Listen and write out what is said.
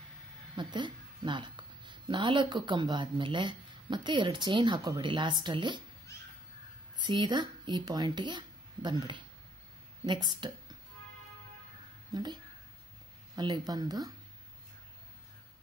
ಮತ್ತು 4 4 ಕಂಬ ಆದಮೇಲೆ ಮತ್ತೆ 2 ಚೈನ್ ಹಾಕೋಬೇಡಿ. ಲಾಸ್ಟಲ್ಲಿ ಸೀದಾ ಈ ಪಾಯಿಂಟಿಗೆ ಬಂದ್ಬಿಡಿ. ನೆಕ್ಸ್ಟ್ ನೋಡಿ ಅಲ್ಲಿಗೆ ಬಂದು.